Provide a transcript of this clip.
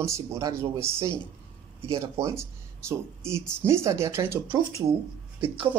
That is what we're saying. You get a point? So it means that they are trying to prove to the government.